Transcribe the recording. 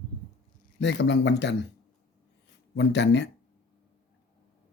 เลขกำลังวันจันทร์ วันจันทร์เนี้ย